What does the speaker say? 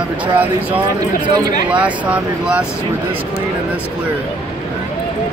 Try these on and then tell me the last time your glasses were this clean and this clear.